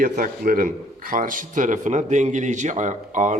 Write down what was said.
Yatakların karşı tarafına dengeleyici ağırlık.